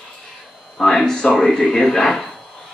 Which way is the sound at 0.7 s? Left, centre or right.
Centre.